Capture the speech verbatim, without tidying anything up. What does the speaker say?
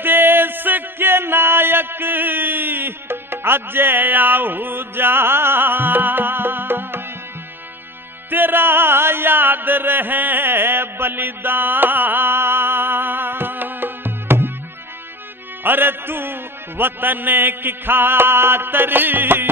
देश के नायक अजय आहूजा, तेरा याद रहे बलिदान। अरे तू वतन की खातर।